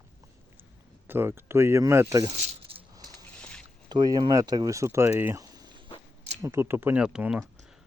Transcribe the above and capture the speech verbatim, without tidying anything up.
Так, то є метр. То є метр висота її. Ну, тут то понятно, вона.